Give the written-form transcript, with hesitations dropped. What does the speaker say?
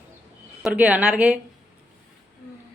घे, अनार घे.